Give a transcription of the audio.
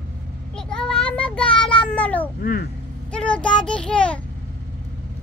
Ikaw ang mag-aalam mo. Pero daddy ke.